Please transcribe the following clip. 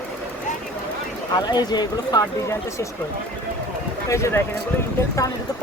আর এই যে এগুলো পার ডিজাইনটা শেষ করে, এই যে দেখেন, এগুলো ইনটেক টান, এটা তো।